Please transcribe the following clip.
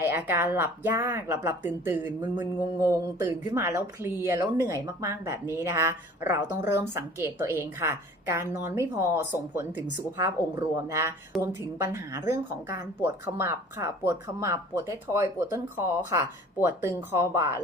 อาการหลับยากหลับหลับตื่นตื่นมึนๆงงๆ ตื่นขึ้นมาแล้วเพลียแล้วเหนื่อยมากๆแบบนี้นะคะ เราต้องเริ่มสังเกตตัวเองค่ะ การนอนไม่พอส่งผลถึงสุขภาพองค์รวมนะคะรวมถึงปัญหาเรื่องของการปวดขมับค่ะ ปวดขมับ ปวดท้ายทอย ปวดต้นคอค่ะ ปวดตึงคอบ่า